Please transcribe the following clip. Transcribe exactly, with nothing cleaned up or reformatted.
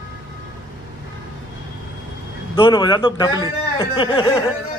दोनों बजा दो डबली।